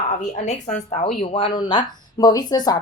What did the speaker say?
આવી અનેક સંસ્થાઓ યુવાનોના ભવિષ્ય સાથે.